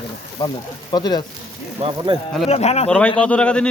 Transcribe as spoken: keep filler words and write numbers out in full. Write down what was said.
কত? বড় ভাই কত টাকা দিয়ে?